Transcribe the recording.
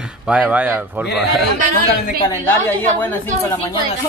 Vaya, vaya, por favor. Póngale en el calendario ahí a buenas 5 de la mañana.